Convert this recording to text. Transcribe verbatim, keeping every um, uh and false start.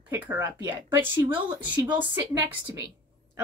pick her up yet, but she will, she will sit next to me.